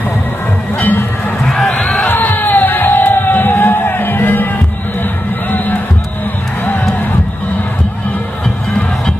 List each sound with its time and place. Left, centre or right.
0.7 s music: left
1.4 s run: centre
2.0 s music: left